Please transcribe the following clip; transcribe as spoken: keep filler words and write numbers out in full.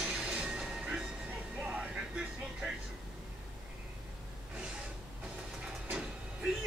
Missiles will fly at this location.